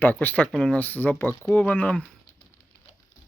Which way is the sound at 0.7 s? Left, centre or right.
Left.